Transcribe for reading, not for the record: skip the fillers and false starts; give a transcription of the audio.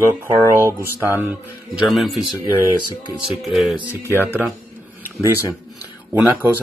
Carl Gustan, German psiquiatra, dice, una cosa.